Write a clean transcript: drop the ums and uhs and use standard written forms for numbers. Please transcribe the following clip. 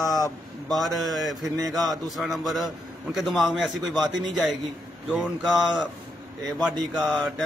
बाहर फिरने का, दूसरा नंबर उनके दिमाग में ऐसी कोई बात ही नहीं जाएगी जो उनका बॉडी का।